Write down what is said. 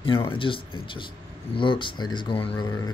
You know, it just looks like it's going really, really